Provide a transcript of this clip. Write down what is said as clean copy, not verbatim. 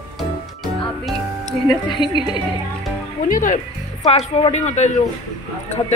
आप भी लेना चाहेंगे? वो नहीं होता, फास्ट फॉरवर्डिंग होता है जो खाते।